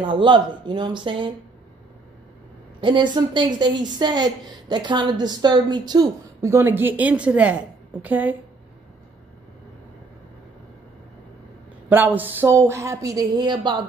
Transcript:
I love it. You know what I'm saying? And then some things that he said that kind of disturbed me too. We're going to get into that, okay? But I was so happy to hear about